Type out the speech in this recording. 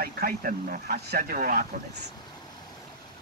回転の発車場跡です。